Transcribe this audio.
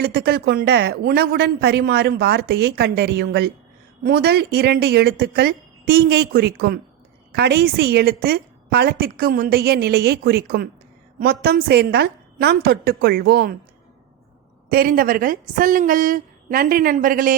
எழுத்துக்கள் கொண்ட உணவுடன் பரிமாறும் வார்த்தையை கண்டறியுங்கள். முதல் இரண்டு எழுத்துக்கள் தீங்கை குறிக்கும். கடைசி எழுத்து பழத்திற்கு முந்தைய நிலையை குறிக்கும். மொத்தம் சேர்ந்தால் நாம் தொட்டுக்கொள்வோம். தெரிந்தவர்கள் சொல்லுங்கள். நன்றி நண்பர்களே.